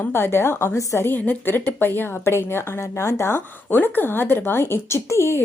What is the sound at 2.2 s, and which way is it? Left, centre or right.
Speech, left.